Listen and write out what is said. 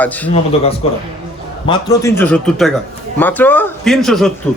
মতো কাজ করা, মাত্র 370 টাকা। মাত্র 370।